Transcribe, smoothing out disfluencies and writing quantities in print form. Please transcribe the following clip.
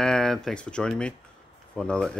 And thanks for joining me for another